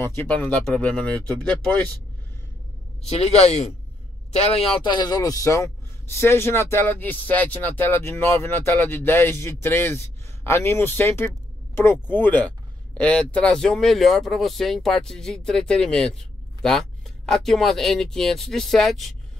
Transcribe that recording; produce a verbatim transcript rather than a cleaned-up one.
Aqui para não dar problema no YouTube depois. Se liga aí. Tela em alta resolução. Seja na tela de sete, na tela de nove, na tela de dez, de treze. A Nimo sempre procura é, trazer o melhor para você em parte de entretenimento, tá? Aqui uma N quinhentos de sete.